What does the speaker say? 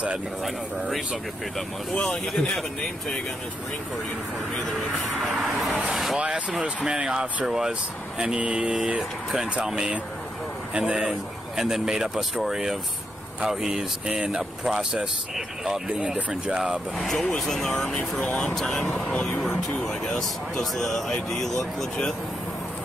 Said. Marines don't get paid that much. Well, he didn't have a name tag on his Marine Corps uniform either. Which Well, I asked him who his commanding officer was, and he couldn't tell me. And then made up a story of how he's in a process of getting a different job. Joe was in the Army for a long time. Well, you were too, I guess. Does the ID look legit?